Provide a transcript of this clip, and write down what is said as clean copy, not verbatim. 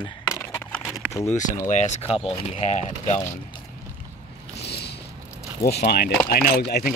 To loosen the last couple he had going. We'll find it. I know, I think.